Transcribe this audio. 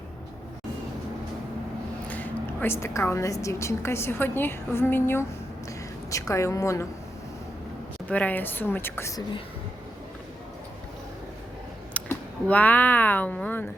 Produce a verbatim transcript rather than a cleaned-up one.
Ось така у нас дівчинка сьогодні в меню. Чекаю Мону. Вибирає сумочку собі. Вау, Мона.